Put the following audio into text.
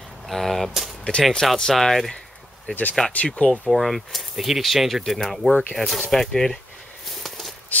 The tank's outside. It just got too cold for them. The heat exchanger did not work as expected.